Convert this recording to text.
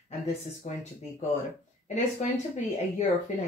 And this is going to be good. It is going to be a year of